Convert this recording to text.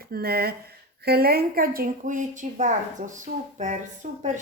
Helenka, dziękuję Ci bardzo. Super, super.